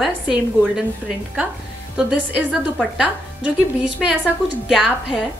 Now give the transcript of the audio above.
है same golden print का। तो this is the दुपट्टा, जो कि बीच में ऐसा कुछ गैप है।